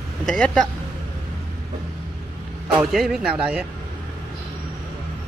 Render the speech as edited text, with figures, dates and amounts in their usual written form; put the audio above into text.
Mình thấy ít đó. Ồ chế biết nào đầy á.